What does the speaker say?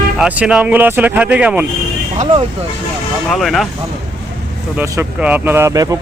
আশ্বিনা আমগুলো আসলে খাইতে কেমন? ভালো হইতো। ভালোই না? তো দর্শক, আপনারা ব্যাপক।